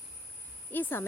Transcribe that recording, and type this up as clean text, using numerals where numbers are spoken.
ഈ സമയം.